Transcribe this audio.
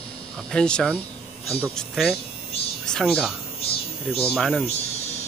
펜션, 단독주택, 상가, 그리고 많은